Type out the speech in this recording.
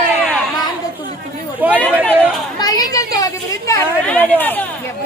மான்கள் துள்ளி துள்ளி ஓடுவது, மயில்கள் தோகை விரித்து ஆடுவது.